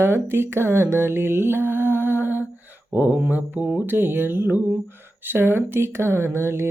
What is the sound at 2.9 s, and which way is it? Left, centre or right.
Speech, right.